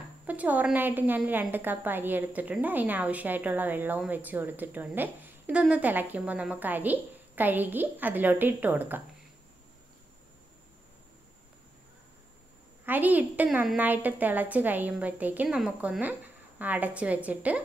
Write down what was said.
അപ്പോൾ ചോറിനായിട്ട് ഞാൻ 2 കപ്പ് അരി എടുത്തിട്ടുണ്ട്. അതിനാവശ്യമായിട്ടുള്ള വെള്ളവും വെച്ച് കൊടുത്തിട്ടുണ്ട്. ഇതൊന്ന് തിളയ്ക്കുമ്പോൾ നമുക്ക് അരി കഴുകി അതിലോട്ട് ഇട്ട് കൊടുക്കാം. അരി ഇട്ട് നന്നായിട്ട് തിളച്ച് കഴിയുമ്പോഴത്തേക്കും നമുക്കൊന്ന് അടച്ച് വെച്ചിട്ട്